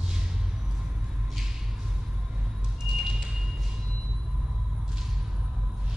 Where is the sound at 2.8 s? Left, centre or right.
Centre.